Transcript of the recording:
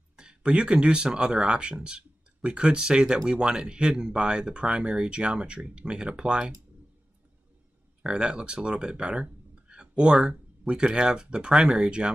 But you can do some other options. We could say that we want it hidden by the primary geometry. Let me hit apply. There, that looks a little bit better. Or we could have the primary geometry.